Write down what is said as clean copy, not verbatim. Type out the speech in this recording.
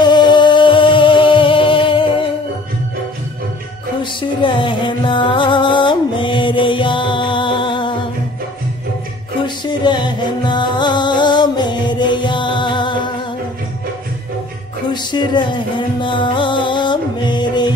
खुश रहना मेरे यार, खुश रहना मेरे यार, खुश रहना मेरे।